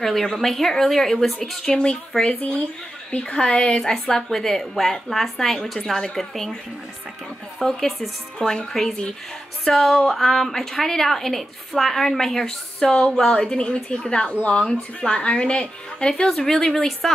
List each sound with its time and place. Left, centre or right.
0.0 s a woman's voice: centre
1.7 s speech: centre
4.0 s a woman's voice: centre
7.6 s a woman's voice: centre